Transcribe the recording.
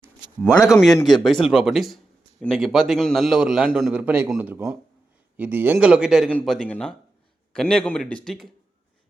வணக்கம், ஏஎன்கே பைசல் ப்ராப்பர்ட்டிஸ். இன்றைக்கி பார்த்தீங்கன்னா நல்ல ஒரு லேண்ட் ஒன்று விற்பனை கொண்டு வந்திருக்கோம். இது எங்கே லொக்கேட்டாக இருக்குன்னு பார்த்தீங்கன்னா கன்னியாகுமரி டிஸ்ட்ரிக்.